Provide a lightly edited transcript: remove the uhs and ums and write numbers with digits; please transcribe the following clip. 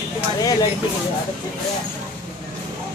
अरे लड़की।